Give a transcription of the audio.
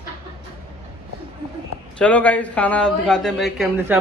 चलो गाइस खाना दिखाते हैं बैक कैमरे से।